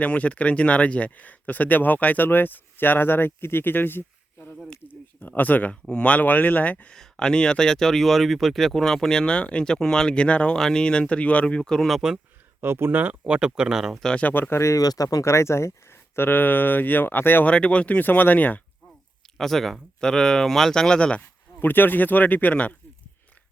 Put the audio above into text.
त्यामुळे शेतकऱ्यांची नाराजी आहे. तर सध्या भाव काय चालू आहे? 4000 आहे किती 41? 4041. असं का? माल वाळलेला आहे आणि आता याच्यावर URB प्रक्रिया करून आपण यांच्याकडून माल घेणार आहोत आणि नंतर URB करून आपण पुन्हा वाटप करणार आहोत. तर अशा प्रकारे व्यवस्थापन करायचं आहे. तर आता या व्हरायटीपासून तुम्ही समाधानी आहात? असं का? तर माल चांगला झाला. पुढच्या वर्षी हेच व्हरायटी पेरणार?